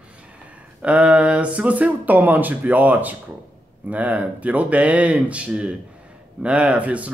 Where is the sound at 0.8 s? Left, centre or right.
Right.